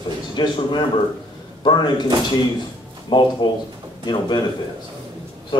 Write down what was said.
So just remember, burning can achieve multiple, benefits.